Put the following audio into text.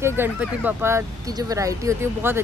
गणपति बापा की जो वैरायटी होती है वो बहुत।